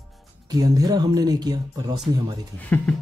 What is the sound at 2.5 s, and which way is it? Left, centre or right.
Speech, centre.